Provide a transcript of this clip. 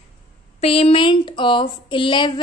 Payment of 11.